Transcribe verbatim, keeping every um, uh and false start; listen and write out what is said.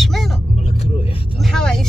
Meno. Malakaro. Maxaa waay?